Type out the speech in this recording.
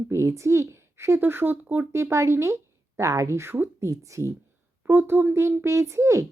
পেয়েছি সে তো শোধ করতে পারিনে, তারই সুদ দিচ্ছি। প্রথম দিন পেয়েছি।